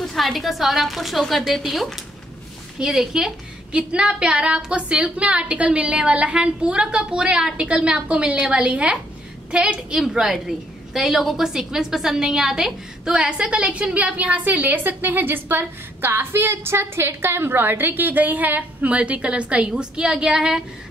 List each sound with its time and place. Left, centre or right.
0.0 s a woman's voice: centre
2.8 s a woman's voice: centre